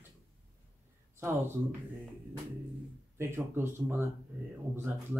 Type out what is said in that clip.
Sağ olsun pek çok dostum bana omuz attılar.